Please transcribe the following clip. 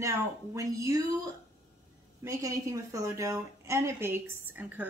Now, when you make anything with Phyllo dough and it bakes and cooks,